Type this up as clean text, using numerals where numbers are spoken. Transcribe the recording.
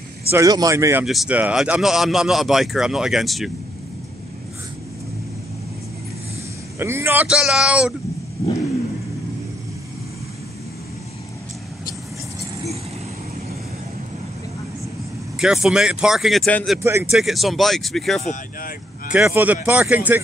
Sorry, don't mind me. I'm just, I'm not a biker. I'm not against you. Not allowed. Careful, mate. Parking attendant, they're putting tickets on bikes. Be careful. I know. Careful, the parking ticket.